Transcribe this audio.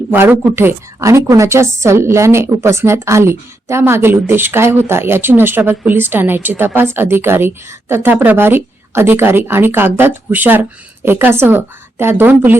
वाळू कुठे आणि कुणाच्या सल्ल्याने उपसण्यात आली, त्यामागील उद्देश काय होता, याची नशिराबाद पोलीस ठाण्याचे तपास अधिकारी तथा प्रभारी अधिकारी आणि कागदात हुशार एकासह त्या दोन पोलीस.